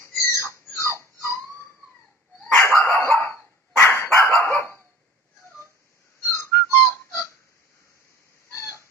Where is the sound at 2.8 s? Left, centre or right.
Left.